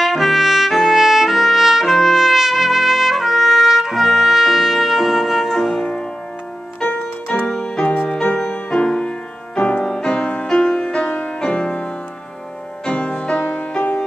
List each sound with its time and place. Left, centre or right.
0.0 s trumpet: centre
5.5 s music: centre
6.9 s keyboard: left
7.6 s music: left
11.1 s music: left
12.9 s music: left
13.4 s music: left